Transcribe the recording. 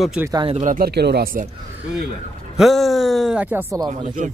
Ko'pchilik taniydi, брат lar, ko'raverasizlar. Ko'ringlar. Hey, aka, assalomu alaykum.